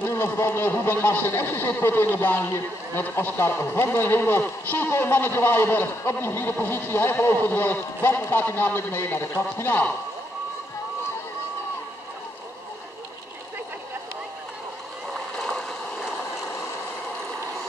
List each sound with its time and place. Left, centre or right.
0.1 s speech: left
15.3 s stream: centre